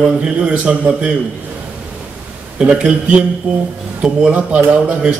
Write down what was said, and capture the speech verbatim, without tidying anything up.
Evangelio de San Mateo. En aquel tiempo tomó la palabra Jesús.